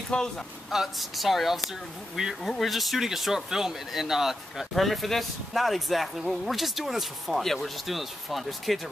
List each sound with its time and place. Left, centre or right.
0.1 s speech: left
0.7 s speech: centre
2.2 s speech: centre
2.6 s speech: centre